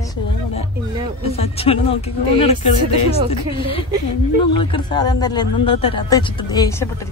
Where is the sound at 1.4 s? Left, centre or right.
Centre.